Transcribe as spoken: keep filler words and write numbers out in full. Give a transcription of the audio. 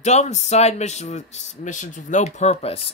Dumb side missions, missions with no purpose.